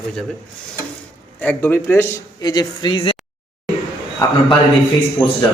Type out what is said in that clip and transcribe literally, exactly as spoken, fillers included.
হয়ে যাবে, একদমই ফ্রেশ। এই যে ফ্রিজে আপনার বাড়িতে ফ্রিজ পৌঁছে যাবে।